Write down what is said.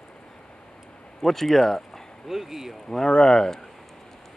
What you got? Bluegill. All right.